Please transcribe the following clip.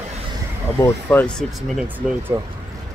About 5-6 minutes later.